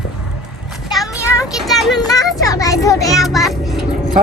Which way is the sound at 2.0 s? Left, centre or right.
Centre.